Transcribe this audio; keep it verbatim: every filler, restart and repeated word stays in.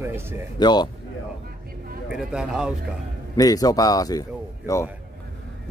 Joo. Joo. Pidetään hauskaa. Niin, se on pääasia. Joo. Joo.